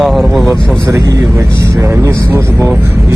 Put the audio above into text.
Горбов Владислав Сергійович ніс службу.